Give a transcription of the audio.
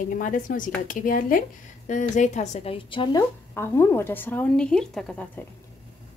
ማለት ነው። እዚህ ጋር ቅቤ ያለኝ፣ ዘይት አዘጋጅቻለሁ። አሁን ወደ ስራው እንሂድ፣ ተከታተሉ።